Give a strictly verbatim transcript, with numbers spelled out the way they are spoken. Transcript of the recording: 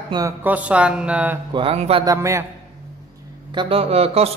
Có xoan của hãng Van Damme. Cáp đó có.